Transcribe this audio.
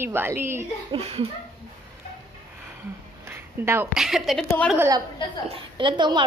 বালি দাও, এটা তোমার গোলাপ, এটা তোমার।